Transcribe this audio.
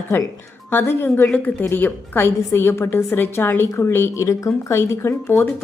அது எங்களுக்கு தெரியும். கைது செய்யப்பட்டு சிறைச்சாலைக்குள்ளே இருக்கும் கைதிகள் போதைப்